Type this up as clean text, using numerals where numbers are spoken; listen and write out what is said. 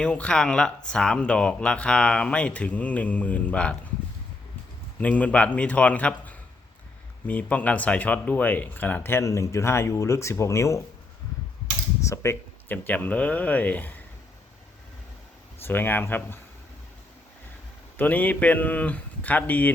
นิ้วข้างละ 3 ดอกราคาไม่ถึง 10,000 บาท 10,000 บาทมีทอนครับ มีป้องกันสายช็อตด้วยขนาดแท่น 1.5U ลึก 16 นิ้ว สเปคแจ่มๆเลย สวยงามครับ ตัวนี้เป็น Class D.